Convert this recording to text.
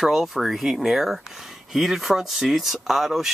Control for your heat and air, heated front seats, auto.